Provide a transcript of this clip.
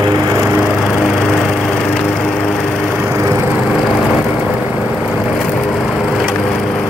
(no speech)